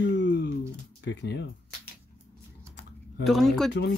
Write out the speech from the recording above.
Coquenard. Tournicotis.